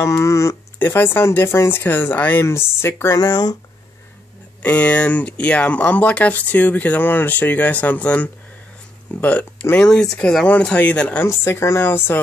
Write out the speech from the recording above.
If I sound different, it's because I am sick right now. And yeah, I'm on Black Ops 2 because I wanted to show you guys something. But mainly it's because I want to tell you that I'm sick right now, so.